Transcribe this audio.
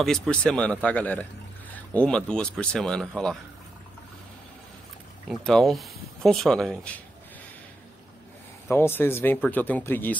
Vez por semana, tá, galera? Uma, duas por semana, olha lá. Então, funciona, gente. Então vocês veem porque eu tenho preguiça.